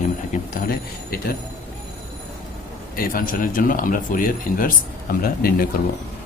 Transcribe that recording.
হাকিম। তাহলে এটার এই ফাংশনের জন্য আমরা ফুরিয়ার ইনভার্স আমরা নির্ণয় করব।